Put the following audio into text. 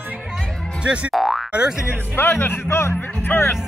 Jessie, everything in this bag that she's got. Victoria's.